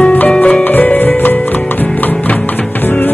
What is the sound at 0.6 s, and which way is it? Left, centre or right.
Music, left.